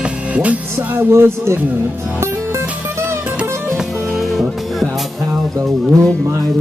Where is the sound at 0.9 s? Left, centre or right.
Right.